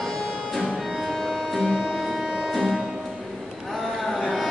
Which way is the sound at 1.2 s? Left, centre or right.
Centre.